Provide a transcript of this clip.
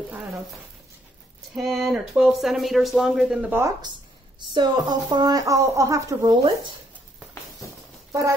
I don't know, 10 or 12 centimeters longer than the box. So I'll have to roll it. But I